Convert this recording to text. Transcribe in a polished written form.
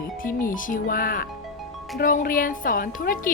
ที่มีชื่อว่า โรงเรียนสอนธุรกิจ